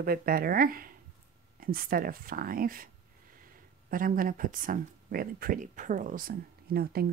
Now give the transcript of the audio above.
Bit better instead of 5. But I'm going to put some really pretty pearls and, you know, things.